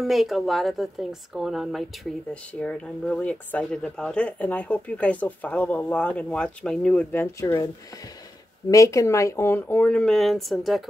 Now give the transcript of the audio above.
Make a lot of the things going on my tree this year, and I'm really excited about it. And I hope you guys will follow along and watch my new adventure and making my own ornaments and decorations.